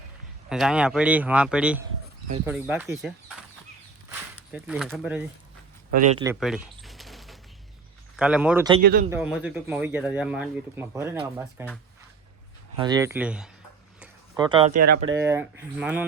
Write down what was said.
હજી અહીંયા પડી, વાં પડી, હજી થોડીક બાકી છે. કેટલી છે ખબર? હજી એટલી પડી. કાલે મોડું થઈ ગયું હતું ને તો મજૂર ટૂંકમાં હોઈ ગયા હતા. જેમાં માંડવી ટૂંકમાં ભરે ને આવા બાસકા. હજી એટલી ટોટલ અત્યારે આપણે માનો.